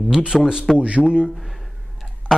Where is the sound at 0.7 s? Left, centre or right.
Right.